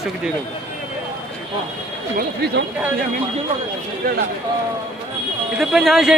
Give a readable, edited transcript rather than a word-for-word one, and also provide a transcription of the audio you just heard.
ചെയ്തു. ഇതിപ്പോ ഞാൻ.